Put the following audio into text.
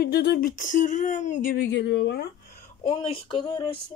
Videoda bitiririm gibi geliyor bana. 10 dakikada resmi.